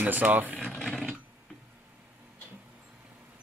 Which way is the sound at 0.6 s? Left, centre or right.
Centre.